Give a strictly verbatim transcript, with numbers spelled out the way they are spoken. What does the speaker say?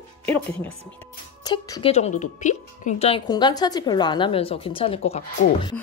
이렇게 생겼습니다. 책 두 개 정도 높이? 굉장히 공간 차지 별로 안 하면서 괜찮을 것 같고.